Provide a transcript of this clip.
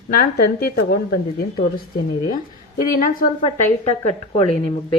ನಾನು ತಂತಿ ತೊಗೊಂಡು ಬಂದಿದ್ದೀನಿ, ತೋರಿಸ್ತೀನಿ ರೀ. ಇದು ಇನ್ನೊಂದು ಸ್ವಲ್ಪ ಟೈಟಾಗಿ ಕಟ್ಕೊಳ್ಳಿ ನಿಮಗೆ.